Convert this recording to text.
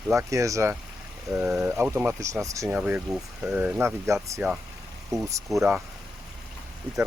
Lakierze, automatyczna skrzynia biegów, nawigacja, półskóra. I teraz